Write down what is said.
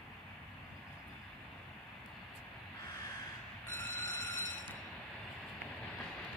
(no speech)